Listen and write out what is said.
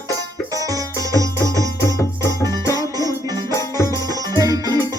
কতদিন রইব এই।